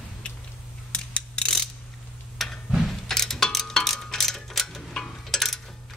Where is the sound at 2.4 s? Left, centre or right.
Centre.